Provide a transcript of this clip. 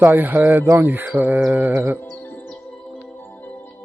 Tutaj do nich.